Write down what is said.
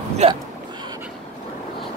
Yeah.